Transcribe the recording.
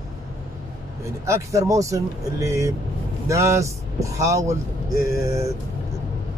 يعني أكثر موسم اللي ناس تحاول.